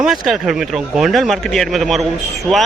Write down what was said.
નમસ્કાર ખેડૂત મિત્રો, ગોંડલ માર્કેટ યાર્ડમાં તમારું સ્વાગત.